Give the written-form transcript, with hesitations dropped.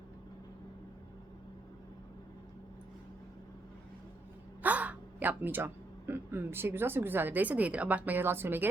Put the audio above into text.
Yapmayacağım. Bir şey güzelse güzeldir. Değilse değildir. Abartma, yalan söylemeye gerek.